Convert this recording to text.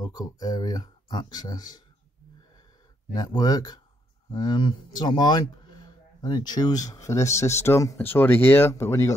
Local area access network. It's not mine. I didn't choose for this system. It's already here, but when you got